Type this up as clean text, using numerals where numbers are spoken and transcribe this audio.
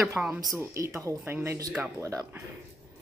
Poms will eat the whole thing. They just gobble it up.